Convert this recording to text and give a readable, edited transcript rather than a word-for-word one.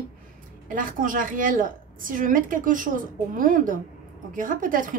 Et l'archange Ariel, si je veux mettre quelque chose au monde, donc il y aura peut-être une